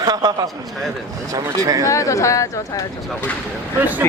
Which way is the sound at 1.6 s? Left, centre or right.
Right.